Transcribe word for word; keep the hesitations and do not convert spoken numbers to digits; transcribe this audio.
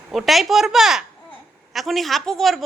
ওটাই পরবা? এখনই হাঁপু করবো।